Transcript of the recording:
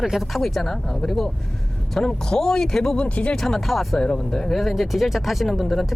계속 타고 있잖아. 그리고 저는 거의 대부분 디젤차만 타왔어요, 여러분들. 그래서 이제 디젤차 타시는 분들은